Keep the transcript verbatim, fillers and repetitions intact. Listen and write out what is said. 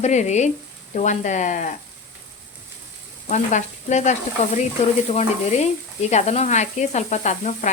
ಕೊಬ್ಬರಿ ರೀ, ಒಂದು ಒಂದು ಬಟ್ಲದಷ್ಟು ಕೊಬ್ಬರಿ ತುರಿದು ಇಟ್ಕೊಂಡಿದ್ವಿ ರೀ. ಈಗ ಅದನ್ನು ಹಾಕಿ ಸ್ವಲ್ಪ ಹೊತ್ತು ಅದನ್ನು ಫ್ರೈ.